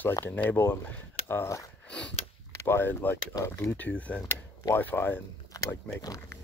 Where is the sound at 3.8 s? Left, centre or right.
Centre.